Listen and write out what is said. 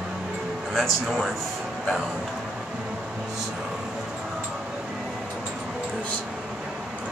And that's northbound. So this.